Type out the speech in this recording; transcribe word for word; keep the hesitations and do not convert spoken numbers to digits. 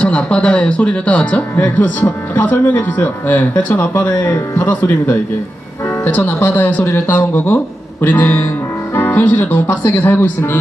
대천 앞바다의 소리를 따왔죠? 네, 그렇죠. 다 설명해 주세요. 네. 대천 앞바다의 바닷소리입니다, 이게. 대천 앞바다의 소리를 따온 거고, 우리는 현실을 너무 빡세게 살고 있으니.